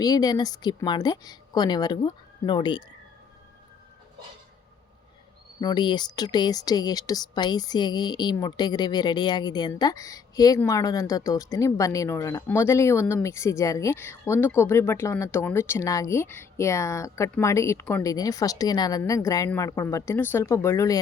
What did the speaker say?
ವಿಡಿಯೋನ ಸ್ಕಿಪ್ ಮಾಡದೆ ಕೊನೆವರೆಗೂ ನೋಡಿ. ನೋಡಿ ಎಷ್ಟು ಟೇಸ್ಟಿಯಾಗಿ, ಎಷ್ಟು ಸ್ಪೈಸಿಯಾಗಿ ಈ ಮೊಟ್ಟೆ ಗ್ರೇವಿ ರೆಡಿಯಾಗಿದೆ ಅಂತ ಹೇಗೆ ಮಾಡೋದಂತ ತೋರಿಸ್ತೀನಿ, ಬನ್ನಿ ನೋಡೋಣ. ಮೊದಲಿಗೆ ಒಂದು ಮಿಕ್ಸಿ ಜಾರ್ಗೆ ಒಂದು ಕೊಬ್ಬರಿ ಬಟ್ಲವನ್ನು ತೊಗೊಂಡು ಚೆನ್ನಾಗಿ ಕಟ್ ಮಾಡಿ ಇಟ್ಕೊಂಡಿದ್ದೀನಿ. ಫಸ್ಟ್ಗೆ ನಾನು ಅದನ್ನು ಗ್ರೈಂಡ್ ಮಾಡ್ಕೊಂಡು ಬರ್ತೀನಿ. ಸ್ವಲ್ಪ ಬೆಳ್ಳುಳ್ಳಿ.